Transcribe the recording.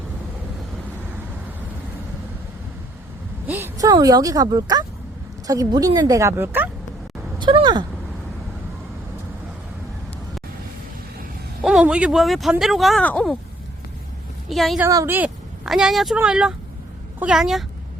초롱, 우리 여기 가볼까? 저기 물 있는 데 가볼까? 초롱아. 어머, 어머, 이게 뭐야? 왜 반대로 가? 어머. 이게 아니잖아, 우리. 아니야, 아니야, 초롱아, 일로 와. 거기 아니야.